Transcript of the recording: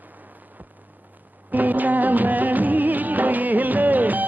மணி குயிலே.